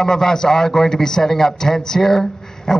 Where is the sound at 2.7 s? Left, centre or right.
Left.